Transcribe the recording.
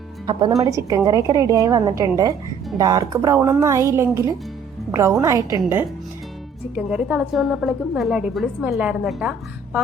അപ്പോൾ നമ്മുടെ ചിക്കൻ കറിയൊക്കെ റെഡിയായി വന്നിട്ടുണ്ട്. ഡാർക്ക് ബ്രൗൺ ഒന്നും ആയില്ലെങ്കിൽ ബ്രൗൺ ആയിട്ടുണ്ട്. ചിക്കൻ കറി തിളച്ച് വന്നപ്പോഴേക്കും നല്ല അടിപൊളി സ്മെല്ലായിരുന്നു കേട്ടോ.